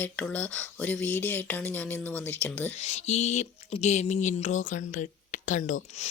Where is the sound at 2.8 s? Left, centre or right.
Left.